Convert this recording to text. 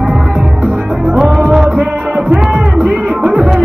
オーケー、チェンジ。